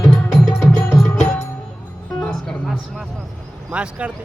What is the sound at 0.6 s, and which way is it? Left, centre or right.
Music, centre.